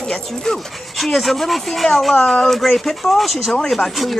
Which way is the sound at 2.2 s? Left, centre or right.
Centre.